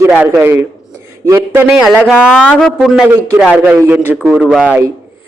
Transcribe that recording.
எத்தனை அழகாக புன்னகைக்கிறார்கள் என்று கூறுவாய்.